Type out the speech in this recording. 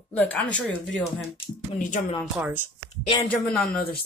Look, I'm gonna show you a video of him when he's jumping on cars and jumping on other stuff.